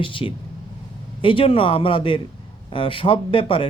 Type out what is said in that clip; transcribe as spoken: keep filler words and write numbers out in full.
নিশ্চিত। এই জন্য আমাদের সব ব্যাপারে।